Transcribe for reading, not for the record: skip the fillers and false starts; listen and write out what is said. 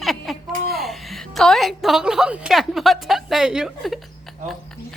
เขาแห่งตกลงกันว่าจะได้อยู่ เอา